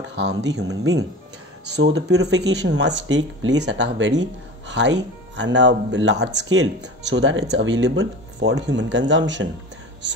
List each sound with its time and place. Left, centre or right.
0.1 s speech: right
1.7 s speech: right
3.7 s speech: right